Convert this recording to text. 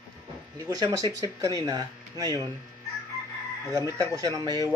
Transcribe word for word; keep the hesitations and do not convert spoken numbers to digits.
Hindi ko siya masipsip kanina. Ngayon, gagamitan ko siya ng mahiwa.